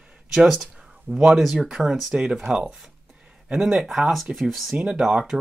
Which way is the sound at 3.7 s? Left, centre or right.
Centre.